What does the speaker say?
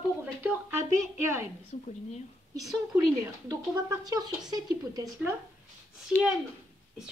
Rapport aux vecteurs AB et AM. Ils sont colinéaires. Ils sont colinéaires. Donc on va partir sur cette hypothèse-là. Si M est